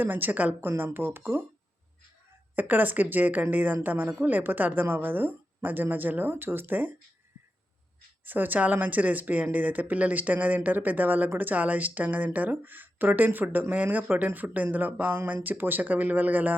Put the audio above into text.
మంచిగా కలుపుకుందాం పోపుకు. ఎక్కడ స్కిప్ చేయకండి ఇదంతా మనకు, లేకపోతే అర్థం అవ్వదు మధ్య మధ్యలో చూస్తే. సో చాలా మంచి రెసిపీ అండి ఇదైతే. పిల్లలు ఇష్టంగా తింటారు, పెద్దవాళ్ళకు కూడా చాలా ఇష్టంగా తింటారు. ప్రోటీన్ ఫుడ్, మెయిన్గా ప్రోటీన్ ఫుడ్ ఇందులో బాగా మంచి పోషక విలువలు గల.